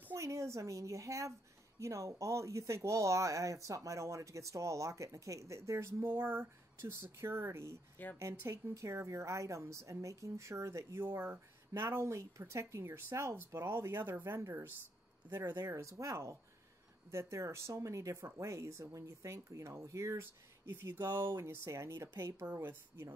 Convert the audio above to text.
Point is, I mean, you have, you know, all you think, well, I have something, I don't want it to get stolen, I'll lock it in a case. There's more to security and taking care of your items and making sure that you're not only protecting yourselves, but all the other vendors that are there as well, that there are so many different ways. And when you think, you know, here's, if you go and you say, I need a paper with, you know,